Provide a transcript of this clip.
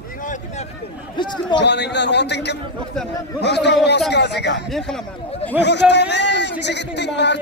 Joninglar oting kim? O'ktam bosgaziga. Men qilaman. O'ktaming jigitning.